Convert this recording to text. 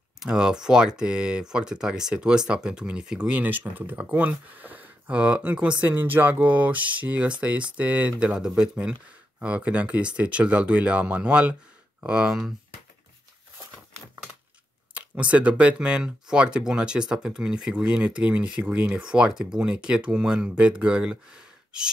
Foarte, foarte tare setul ăsta pentru minifigurine și pentru dragon. Încă un set Ninjago și ăsta este de la The Batman. Credeam că este cel de-al doilea manual. Un set de Batman, foarte bun acesta pentru minifigurine, trei minifigurine foarte bune, Catwoman, Batgirl.